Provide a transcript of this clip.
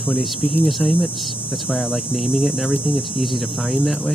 20 speaking assignments. That's why I like naming it and everything. It's easy to find that way.